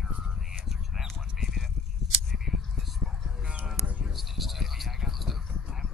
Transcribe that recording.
The answer to that one. Maybe that was just, maybe it was misspoke. Maybe I got.